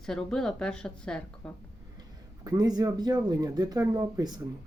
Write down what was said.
Це робила перша церква. В книзі Об'явлення детально описано,